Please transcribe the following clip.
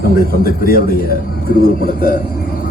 நம்முடைய தந்தை பெரியாருடைய திருவுருவப்படத்தை.